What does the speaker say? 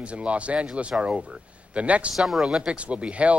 In Los Angeles are over. The next Summer Olympics will be held.